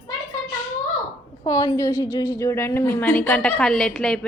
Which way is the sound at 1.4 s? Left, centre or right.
Centre.